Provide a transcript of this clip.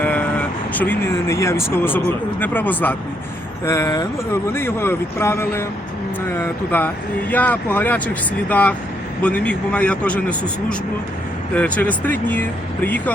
Що він не є військовозобов'язаний, неправоздатний. Ну, вони його відправили туди. І я по гарячих слідах, бо не міг, бо я теж несу службу. Через 3 дні приїхав.